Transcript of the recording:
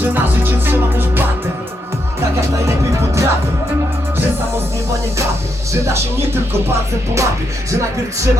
Że na życie trzeba mieć patent, tak jak najlepiej potrafię. Że samo z nieba nie kapie, że da się nie tylko palcem po mapie, że najpierw trzeba.